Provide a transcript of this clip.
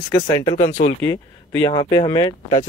इसके central console की, तो यहाँ पे हमें टच